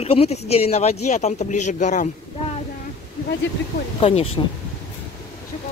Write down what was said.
Только мы-то сидели на воде, а там-то ближе к горам. Да. На воде прикольно. Конечно.